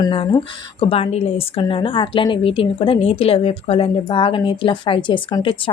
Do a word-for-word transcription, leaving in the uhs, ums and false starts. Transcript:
ఒక బాండీలో వేసుకున్నాను. అట్లనే వీటిని కూడా నేతిలో వేపుకోవాలండి. బాగా నేతిలో ఫ్రై చేసుకుంటే.